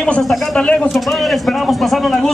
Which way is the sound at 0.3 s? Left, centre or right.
Centre.